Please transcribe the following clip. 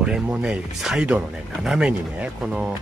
これもね、サイドのね、斜めにね、この。